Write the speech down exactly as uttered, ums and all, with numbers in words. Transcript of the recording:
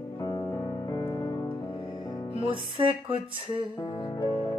मुझसे कुछ।